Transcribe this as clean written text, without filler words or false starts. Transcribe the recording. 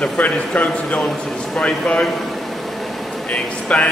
The thread is coated onto the spray foam. It expands.